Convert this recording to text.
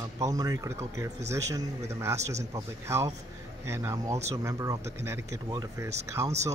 Pulmonary critical care physician with a master's in public health, and I'm also a member of the Connecticut World Affairs Council.